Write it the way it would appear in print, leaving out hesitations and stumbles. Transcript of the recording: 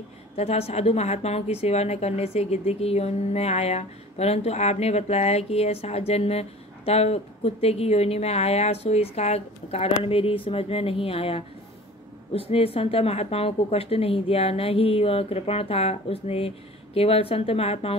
तथा साधु महात्माओं की सेवा न करने से गिद्ध की योनि में आया, परंतु आपने बतलाया कि यह 7 जन्म तब कुत्ते की योनि में आया, सो इसका कारण मेरी समझ में नहीं आया। उसने संत महात्माओं को कष्ट नहीं दिया, न ही वह कृपण था। उसने केवल संत महात्माओं।